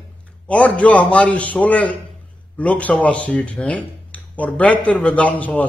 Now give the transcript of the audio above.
और जो हमारी 16 लोकसभा सीट हैं और 72 विधानसभा।